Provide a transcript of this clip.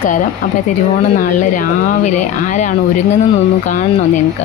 നമസ്കാരം. അപ്പോൾ തിരുവോണ നാളിൽ രാവിലെ ആരാണ് ഒരുങ്ങുന്നതെന്നൊന്ന് കാണണോ നിങ്ങൾക്ക്?